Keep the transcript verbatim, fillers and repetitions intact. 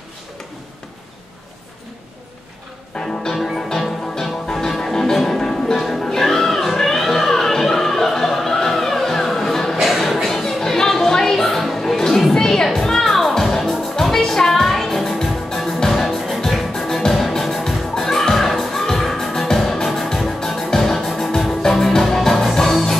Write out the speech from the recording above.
Come on, boys. Let me see you. Come on. Don't be shy.